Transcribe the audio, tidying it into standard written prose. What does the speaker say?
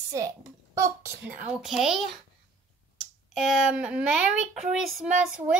Book now, okay? Merry Christmas.